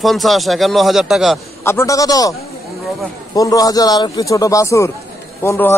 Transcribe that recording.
50, 51,000 টাকা। আপনার টাকা তো 15,000। আর একটি ছোট বাছুর 15।